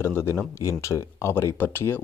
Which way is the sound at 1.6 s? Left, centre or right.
Left.